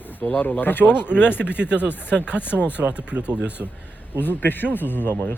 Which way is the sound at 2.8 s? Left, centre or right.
Right.